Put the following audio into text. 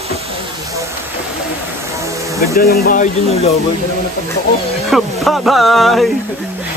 Ganda yung bahay dyan yung logo. Bye-bye!